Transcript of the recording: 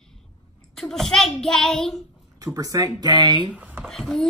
2% gang. 2% gang.